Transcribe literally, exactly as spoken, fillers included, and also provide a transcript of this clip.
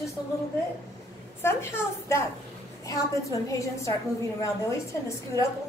Just a little bit. Somehow that happens when patients start moving around. They always tend to scoot up a